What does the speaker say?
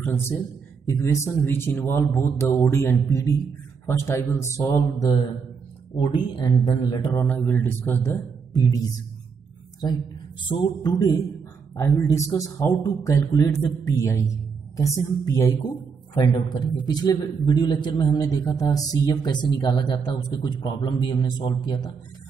Differential equation which involve both the ODE and PD. First I will solve the ODE and then later on I will discuss the PDs, right? So today I will discuss how to calculate the PI. कैसे हम PI को find out करेंगे। पिछले video lecture में हमने देखा था CF कैसे निकाला जाता है, उसके कुछ प्रॉब्लम भी हमने सॉल्व किया था।